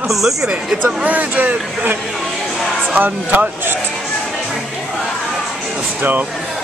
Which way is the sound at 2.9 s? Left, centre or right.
Right.